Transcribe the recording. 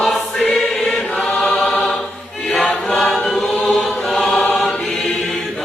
Сина я кладу тобі.